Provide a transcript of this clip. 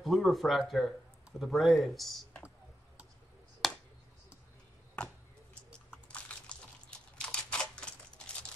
Blue refractor for the Braves.